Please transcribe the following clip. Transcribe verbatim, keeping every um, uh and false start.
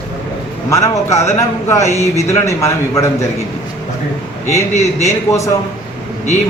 మనం ఒక అదనంగా ఈ విధులని మనం ఇవ్వడం జరిగింది. ఏంది, దేనికోసం? ఈ.